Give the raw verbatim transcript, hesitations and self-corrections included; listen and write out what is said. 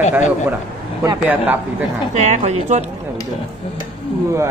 ใส่บ่ล่ะคนแพ้ตับอีกต่างหาก แซ่ขอสิสด เพื่อ